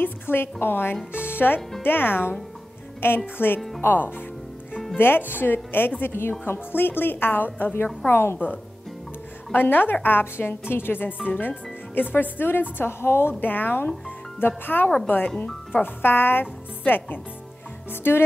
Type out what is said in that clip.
Click on Shut Down and click Off. That should exit you completely out of your Chromebook. Another option, teachers and students, is for students to hold down the power button for 5 seconds. Students